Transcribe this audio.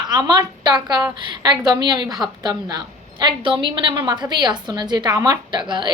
আমার টাকা একদমই আমি ভাবতাম না, একদমই মানে আমার মাথাতেই আসতো না যে এটা আমার টাকা।